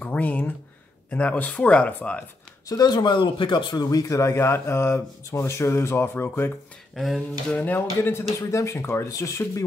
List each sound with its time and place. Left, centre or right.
0.0 s speech: centre
2.7 s speech: left
8.0 s speech: left